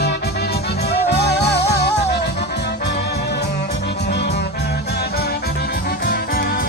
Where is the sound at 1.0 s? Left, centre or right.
Left.